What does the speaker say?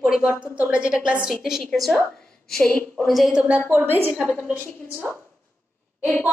পরিবর্তন তোমরা যেটা ক্লাস 3-তে শিখেছো সেই অনুযায়ী তোমরা করবে, যেভাবে তোমরা শিখেছো। এরপর।